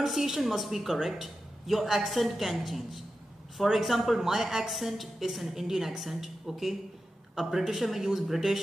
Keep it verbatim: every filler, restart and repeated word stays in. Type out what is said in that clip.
Pronunciation must be correct. Your accent can change. For example, my accent is an Indian accent, okay? A Britisher may use British.